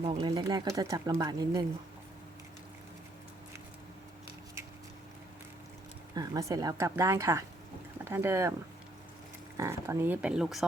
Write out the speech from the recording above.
บอกเลยแรกๆก็จะจับลำบากนิดนึง มาเสร็จแล้วกลับด้านค่ะมาด้านเดิม ตอนนี้เป็นลูกโซ่